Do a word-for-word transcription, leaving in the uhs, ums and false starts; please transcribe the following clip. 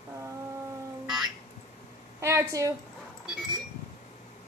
Um, hey, R two.